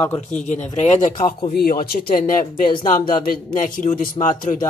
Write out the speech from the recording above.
Knjige ne vrede, kako vi hoćete, ne, znam da neki ljudi smatraju da